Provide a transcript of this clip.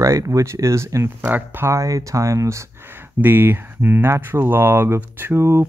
Right, which is in fact pi times the natural log of 2